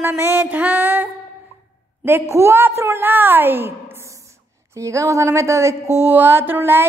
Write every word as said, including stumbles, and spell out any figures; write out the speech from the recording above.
La meta de cuatro likes. Si llegamos a la meta de cuatro likes.